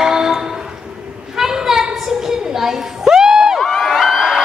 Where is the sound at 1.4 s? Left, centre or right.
Centre.